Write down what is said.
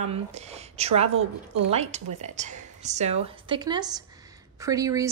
travel light with it. So thickness, pretty reasonable.